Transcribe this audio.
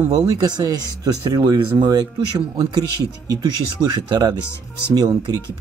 Волны касаясь, то стрелой взмывая к тучам, он кричит, и тучи слышат радость в смелом крике.